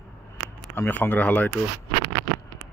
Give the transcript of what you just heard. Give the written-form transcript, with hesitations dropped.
আমি সংগ্ৰহালয়টো।